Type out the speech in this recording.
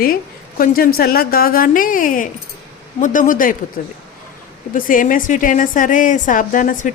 కొంచెం చల్లగా కాగానే ముద్ద ముద్ద అయిపోతుంది. ఇప్పుడు సేమియా స్వీట్ అయినా సరే, సాబ్దానా స్వీట్.